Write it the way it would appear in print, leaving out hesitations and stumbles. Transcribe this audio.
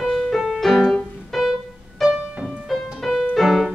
(no speech)